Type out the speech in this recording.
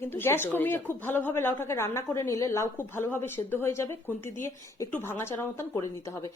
কিন্তু গ্যাস কমিয়ে খুব ভালোভাবে লাউটাকে রান্না করে নিলে লাউ খুব ভালোভাবে সেদ্ধ হয়ে যাবে। খুন্তি দিয়ে একটু ভাঙাচোরা মতন করে নিতে হবে।